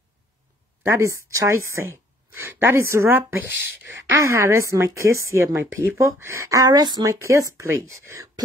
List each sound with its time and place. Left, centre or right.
0.8 s speech: right
4.2 s speech: right